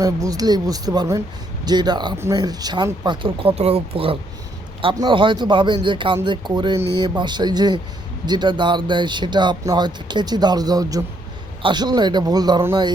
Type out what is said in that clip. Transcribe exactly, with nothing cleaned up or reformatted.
বুঝলেই বুঝতে পারবেন যে এটা আপনার শান পাথর কতটা উপকার। আপনারা হয়তো ভাবেন যে কান্দে করে নিয়ে বাসায় যে যেটা দাঁড় দেয় সেটা আপনার হয়তো কেচি দাঁড় দেওয়ার জন্য। আসলে না, এটা ভুল ধারণা।